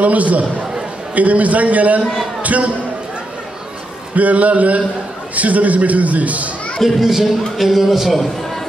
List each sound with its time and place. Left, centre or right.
0.0 s a man's voice: right
4.1 s a man's voice: right
6.8 s a man's voice: centre